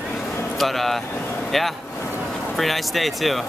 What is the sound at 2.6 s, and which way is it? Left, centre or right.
Speech, centre.